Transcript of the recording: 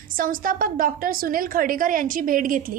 संस्थापक डॉक्टर सुनील खर्डीकर यांची भेट घेतली.